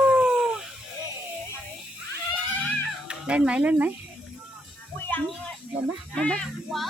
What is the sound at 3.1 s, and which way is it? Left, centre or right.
Speech, right.